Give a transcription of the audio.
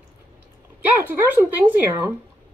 Yeah, so there's some things here.